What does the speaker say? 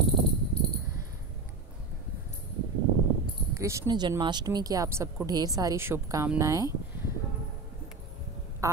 कृष्ण जन्माष्टमी की आप सबको ढेर सारी शुभकामनाएं।